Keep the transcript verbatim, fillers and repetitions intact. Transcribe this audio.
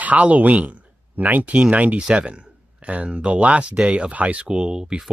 Halloween, nineteen ninety-seven, and the last day of high school before.